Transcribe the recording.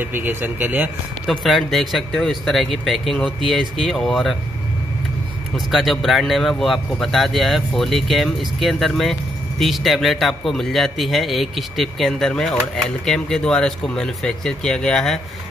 Verification के लिए। तो फ्रेंड देख सकते हो इस तरह की पैकिंग होती है इसकी, और उसका जो ब्रांड नेम है वो आपको बता दिया है, फोलिकेम। इसके अंदर में 30 टैबलेट आपको मिल जाती है एक स्ट्रिप के अंदर में, और एल्केम के द्वारा इसको मैन्युफैक्चर किया गया है।